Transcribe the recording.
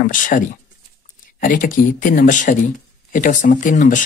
নম্বর সারি। আর এটা কি 3 নম্বর সারি, এটা হচ্ছে আমার 3 নম্বর।